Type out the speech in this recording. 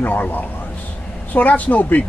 Our laws. So that's no big